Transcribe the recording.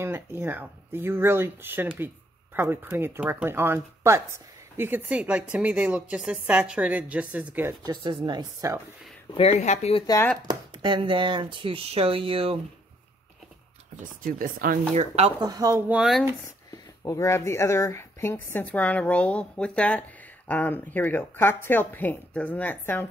You know, you really shouldn't be probably putting it directly on, but you can see, like, to me, they look just as saturated, just as good, just as nice. So very happy with that. And then to show you, I'll just do this on your alcohol ones. We'll grab the other pink since we're on a roll with that. Here we go. Cocktail pink. Doesn't that sound